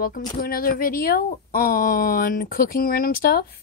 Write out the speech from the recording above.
Welcome to another video on cooking random stuff.